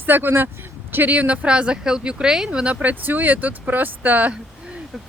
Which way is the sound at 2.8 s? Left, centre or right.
Right.